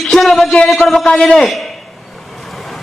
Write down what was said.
ಶಿಕ್ಷಣದ ಬಗ್ಗೆ ಹೇಳಿಕೊಡ್ಬೇಕಾಗಿದೆ.